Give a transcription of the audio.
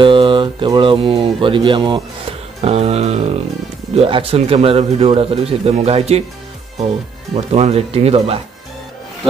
କେବଳ ମୁଁ କରିବି ଆମ ଯେଉଁ ଆକ୍ସନ୍ କ୍ୟାମେରାର ଭିଡ଼ିଓ ଗୁଡ଼ା କରିବି, ସେଇଥିପାଇଁ ମଗା ହେଇଛି। ହଉ, ବର୍ତ୍ତମାନ ରେଟିଂ ଦେବା। ତ।